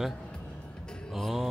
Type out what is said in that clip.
哦。